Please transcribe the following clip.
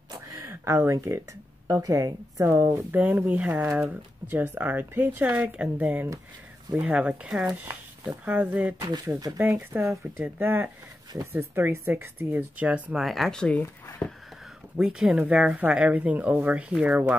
I'll link it. Okay, so then we have just our paycheck, and then we have a cash deposit, which was the bank stuff. We did that. This is 360 is just my, actually, we can verify everything over here while